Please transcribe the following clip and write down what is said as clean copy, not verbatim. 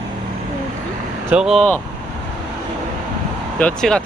저거 여치가.